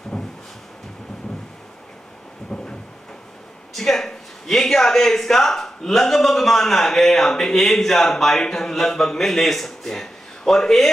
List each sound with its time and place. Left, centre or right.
0.1 s drawer open or close: centre
2.5 s thunder: centre
3.7 s speech: centre